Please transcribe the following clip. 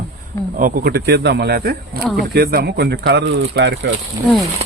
ఒక్కొక్కటి తీద్దామా? లేకపోతే ఒక్కొక్కటి తీద్దాము, కొంచెం కలర్ క్లారిఫై వస్తుంది.